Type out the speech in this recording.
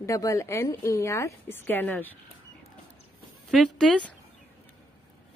Scanner. Fifth is